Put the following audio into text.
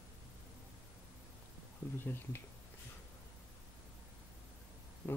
Habe ich jetzt nicht.